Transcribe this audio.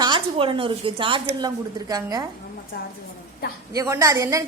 Charge போடணும் இருக்கு. சார்ஜர்லாம் கொடுத்துருக்காங்க. ஆமா, சார்ஜ் போடணும். இங்க கொண்டு அது என்னன்னு.